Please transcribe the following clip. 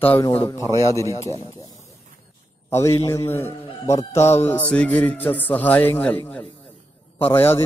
ഭർത്താവിനോട് പറയാതിരിക്കാൻ, അവയിൽ നിന്ന് ഭർത്താവ് സ്വീകരിച്ച സഹായങ്ങൾ.